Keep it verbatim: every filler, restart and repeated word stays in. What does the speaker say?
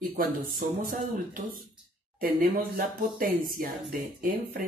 Y cuando somos adultos, tenemos la potencia de enfrentar.